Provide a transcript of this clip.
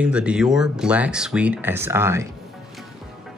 The Dior Black Suede SI.